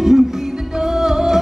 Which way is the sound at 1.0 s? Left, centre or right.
Centre.